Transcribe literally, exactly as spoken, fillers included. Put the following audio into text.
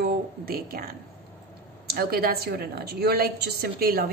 They can. Okay, that's your energy. You're like just simply loving.